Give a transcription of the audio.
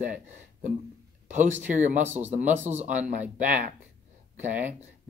That the posterior muscles, the muscles on my back, okay,